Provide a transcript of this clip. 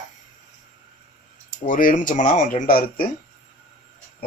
ஒரு எலுமிச்சம்பழம் ரெண்டாக அறுத்து.